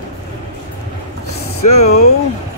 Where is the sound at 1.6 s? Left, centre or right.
Left.